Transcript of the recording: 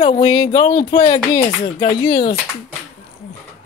Win. Go and play against us, cause you in a.